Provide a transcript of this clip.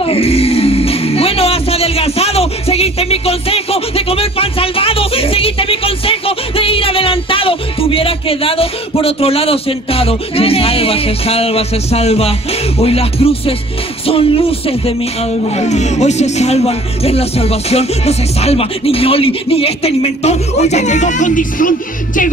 Bueno, has adelgazado, seguiste mi consejo de comer pan salvado, seguiste mi consejo de ir adelantado, te hubieras quedado por otro lado sentado. Se salva, se salva, se salva. Hoy las cruces son luces de mi alma. Hoy se salvan, es la salvación. No se salva ni Ñoli, ni este, ni Mentón. Hoy ya llegó condición, llegó.